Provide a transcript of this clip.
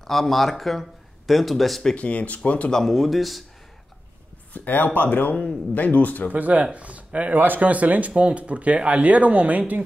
A marca, tanto do SP500 quanto da Moody's, é o padrão da indústria. Pois é, eu acho que é um excelente ponto, porque ali era um momento em